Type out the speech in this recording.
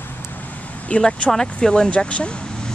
Electronic fuel injection.